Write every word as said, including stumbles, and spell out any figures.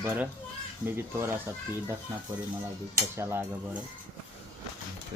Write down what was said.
बरं. मी बी थोडासा पी दखना पडे मला बी कशा लाग बरं.